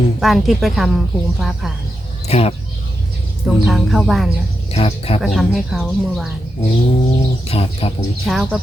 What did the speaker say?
บ้านที่ไปทำภูมิฟ้าผ่า ครับ ตรงทางเข้าบ้านนะ ครับครับผม ก็ทำให้เขาเมื่อวาน โอ้ครับครับผม เช้าก็